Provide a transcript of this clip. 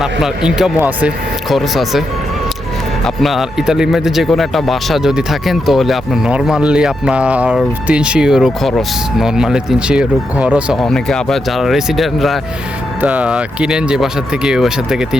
আপনার ইনকামও আছে, খরচ আছে। আপনার ইতালির মধ্যে যে কোনো একটা বাসা যদি থাকেন তাহলে আপনার নর্মালি আপনার 300 ইউরো খরচ, নর্মালি 300 ইউরো খরচ। অনেকে আবার যারা রেসিডেন্টরা তা কিনেন যে বাসা থেকে, ওই বাসা থেকে।